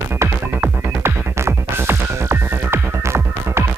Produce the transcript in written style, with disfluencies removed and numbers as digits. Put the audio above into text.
(no speech)